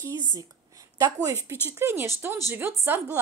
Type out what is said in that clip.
Язык. Такое впечатление, что он живет с.